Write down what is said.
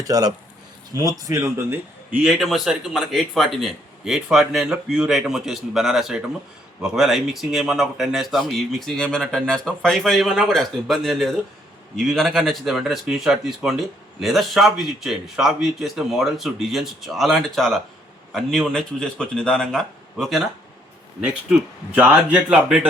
చాలా smooth feel ఉంటుంది. ఈ ఐటమ్ వచ్చేసరికి మనకి 849. 849లో ప్యూర్ ఐటమ్ వచ్చేసింది, బనారస్ ఐటమ్. ఒకవేళ I mixing ఏమన్నా ఒక 10 వేస్తాము, ఈ మిక్సింగ్ ఏమైనా 10 వేస్తాం, 5 5 ఏమన్నా కూడా వేస్తాం, ఇబ్బంది ఏం లేదు. ఇవి కనుక నచ్చితే వెంటనే స్క్రీన్ షాట్ తీసుకోండి, లేదా షాప్ విజిట్ చేయండి. షాప్ విజిట్ చేస్తే మోడల్స్, డిజైన్స్ చాలా అంటే చాలా అన్నీ ఉన్నాయి, చూసేసుకోవచ్చు నిదానంగా. ఓకేనా? Next జార్జెట్లో update.